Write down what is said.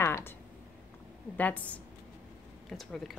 That's where the